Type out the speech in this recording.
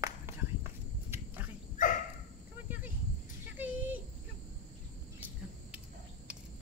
Jackie. Jackie. Come on, Jackie. Jackie. Come. Come.